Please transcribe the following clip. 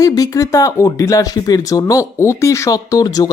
বিক্রেতা ও ডিলারশিপের জন্য অতি সত্বর যোগাযোগ।